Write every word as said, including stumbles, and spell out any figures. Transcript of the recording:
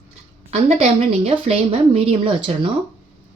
அந்த டைமில் நீங்கள் ஃப்ளேமை மீடியமில் வச்சிடணும்.